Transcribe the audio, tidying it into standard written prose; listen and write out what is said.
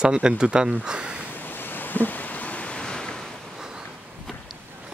San en Tutan.